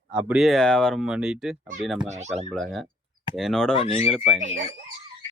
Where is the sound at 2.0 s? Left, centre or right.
Right.